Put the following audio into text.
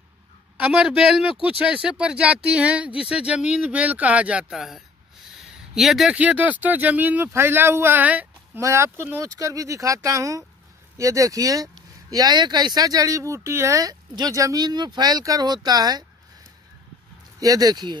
अमरबेल में कुछ ऐसे प्रजाति हैं जिसे जमीन बेल कहा जाता है। ये देखिए दोस्तों, जमीन में फैला हुआ है, मैं आपको नोच कर भी दिखाता हूँ। ये देखिए, यह एक ऐसा जड़ी बूटी है जो जमीन में फैल कर होता है। ये देखिए।